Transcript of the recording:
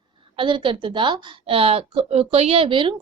அதற்கு அடுத்ததாக கொய்யா, வெறும்.